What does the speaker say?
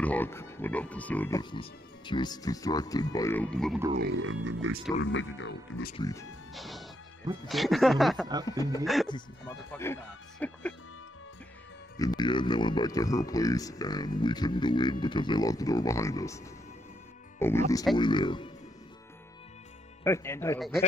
Hawk went up to stewardesses. She was distracted by a little girl, and then they started making out in the street. Motherfucking nuts. In the end, they went back to her place, and we couldn't go in because they locked the door behind us. I'll leave the story there. And